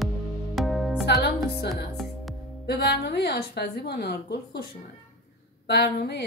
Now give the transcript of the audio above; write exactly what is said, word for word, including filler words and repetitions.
سلام دوستان عزیز، به برنامه آشپزی با نارگل خوش اومدید. برنامه.